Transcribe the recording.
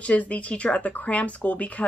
Which is the teacher at the cram school, because